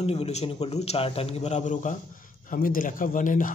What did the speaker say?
Revolution equal to 4 turn के बराबर होगा। हमें दे रखा 1.5।